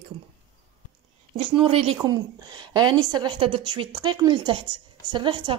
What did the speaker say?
قلت نوري لكم اني سرحتها، درت شوية دقيق من التحت سرحتها.